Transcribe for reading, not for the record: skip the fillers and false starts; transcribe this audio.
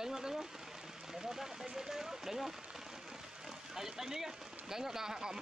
ដេញមកដេញមកដេញមក ដេញនេះ ដេញមកដល់។